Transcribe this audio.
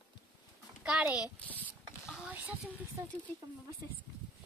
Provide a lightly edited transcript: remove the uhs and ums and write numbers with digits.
Care? Oh, stați un pic, stați un pic, că mă obosesc.